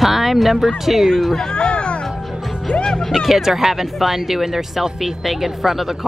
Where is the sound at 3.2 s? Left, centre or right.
Centre.